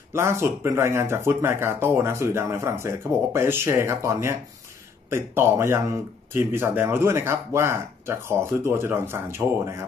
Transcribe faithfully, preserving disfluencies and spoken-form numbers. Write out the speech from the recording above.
ล่าสุดเป็นรายงานจากฟุตแมร์กาโต้นะสื่อดังในฝรั่งเศสเขาบอกว่าเปแอสเชครับตอนนี้ ติดต่อมายังทีมปีศาจแดงแล้วด้วยนะครับ ว่าจะขอซื้อตัวเจดอนซานโชนะครับ